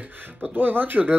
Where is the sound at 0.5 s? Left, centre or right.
Right.